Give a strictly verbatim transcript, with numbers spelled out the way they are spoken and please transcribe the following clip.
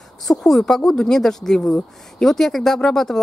В сухую погоду, не дождливую. И вот я когда обрабатывала